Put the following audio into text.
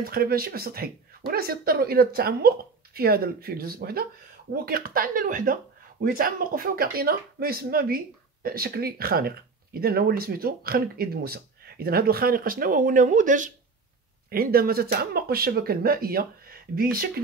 تقريبا شبه سطحي، وناس يضطروا إلى التعمق في الجزء الوحدة، وكيقطع لنا الوحدة ويتعمق فيها وكيعطينا ما يسمى بشكل خانق. إذا هو اللي سميتو خنق إد موسى. إذا هذا الخانق شنو هو؟ نموذج عندما تتعمق الشبكة المائية بشكل.